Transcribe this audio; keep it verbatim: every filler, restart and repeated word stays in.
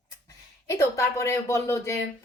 এই তো তারপরে বললো যে।